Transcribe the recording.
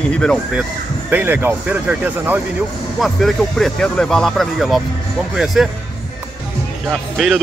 Em Ribeirão Preto. Bem legal, feira de artesanal e vinil, uma feira que eu pretendo levar lá para Miguelópolis. Vamos conhecer? A feira do